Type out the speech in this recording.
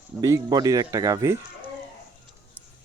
Big বডির একটা গাভী।